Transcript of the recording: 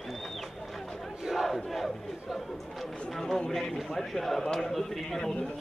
Основного времени матча добавлено 3 минуты.